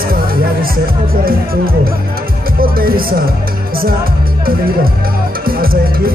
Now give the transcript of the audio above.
Javi se Opere klubu od Menisa za Lido, a za ekipu.